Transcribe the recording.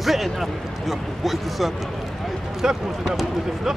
Bitten Africa. Yeah, what is the serpent? Serpent was the devil. Was the